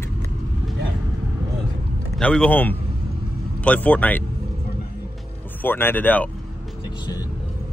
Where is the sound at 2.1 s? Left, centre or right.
Centre.